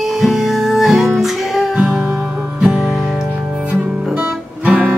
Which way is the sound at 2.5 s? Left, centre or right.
Centre.